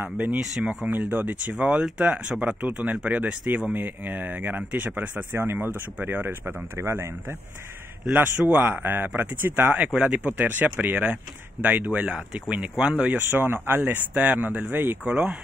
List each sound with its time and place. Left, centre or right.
0.0 s speech: right
8.1 s speech: right